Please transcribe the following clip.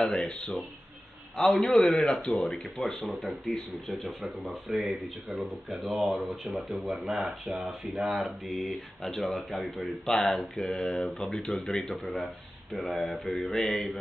Adesso a ognuno dei relatori, che poi sono tantissimi, c'è Gianfranco Manfredi, c'è Carlo Boccadoro, c'è Matteo Guarnaccia, Finardi, Angela Valcavi per il punk, Pablito El Drito per il rave.